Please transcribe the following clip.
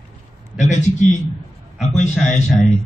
Daga ciki akwai shaye-shaye.